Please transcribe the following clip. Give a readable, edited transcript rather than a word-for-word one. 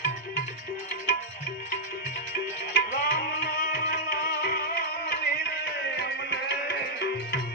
રામ નામ નામની રે અમને.